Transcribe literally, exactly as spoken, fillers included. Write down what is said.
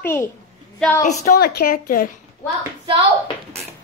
So they stole a character. Well, so.